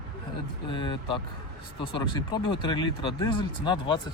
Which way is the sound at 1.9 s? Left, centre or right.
Centre.